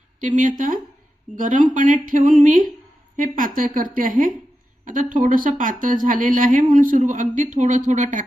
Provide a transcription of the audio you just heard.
ते मी आता गरम पाण्यात ठेवून मी हे पातळ करते आहे. आता थोडंसं पातळ झालेलं आहे म्हणून अगदी थोडं थोडं टाक.